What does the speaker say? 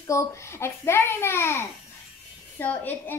Scope experiment. So it